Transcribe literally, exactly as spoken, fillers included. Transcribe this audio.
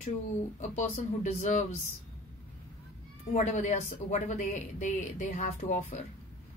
To a person who deserves whatever they are, whatever they, they, they have to offer.